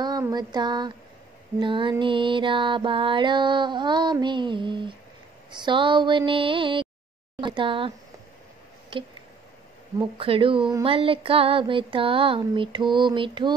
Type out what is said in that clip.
ગમતા, નાનેરા બાળ અમે સૌને ગમતા. મુખડું મલકાવતા, મીઠું મીઠું.